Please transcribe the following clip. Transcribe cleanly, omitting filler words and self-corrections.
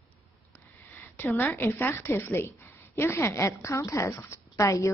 To learn effectively, you can add context by